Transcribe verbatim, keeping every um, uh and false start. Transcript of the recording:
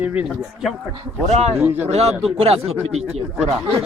Кура, треба до Курецького підійти. Кура.